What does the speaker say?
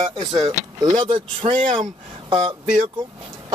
It's a leather trim vehicle.